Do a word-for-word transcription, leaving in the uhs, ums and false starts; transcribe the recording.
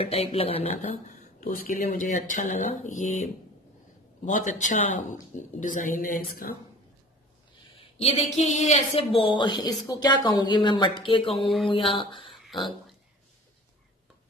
Type लगाना था, तो उसके लिए मुझे अच्छा लगा। ये बहुत अच्छा डिजाइन है इसका। ये देखिए, ये ऐसे इसको क्या कहूंगी मैं, मटके कहूं या।